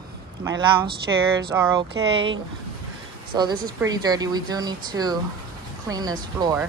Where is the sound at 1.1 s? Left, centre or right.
Centre.